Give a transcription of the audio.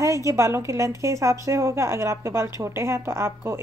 है। ये बालों की लेंथ के हिसाब से होगा। अगर आपके बाल छोटे हैं तो आपको